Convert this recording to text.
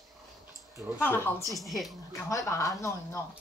放了好几天了，赶快把它弄一弄。